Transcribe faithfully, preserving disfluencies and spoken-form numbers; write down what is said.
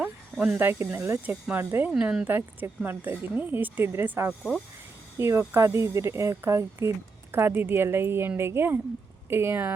ಒಂದು ಹಾಕಿದ್ನೆಲ್ಲ ಚೆಕ್ ಮಾಡಿದೆ, ಇನ್ನೊಂದು ಹಾಕಿ ಚೆಕ್ ಮಾಡ್ತಾಯಿದ್ದೀನಿ. ಇಷ್ಟಿದ್ರೆ ಸಾಕು. ಇವಾಗ ಕಾದಿದ್ರೆ ಕಾದಿ ಕಾದಿದೆಯಲ್ಲ ಈ ಎಣ್ಣೆಗೆ.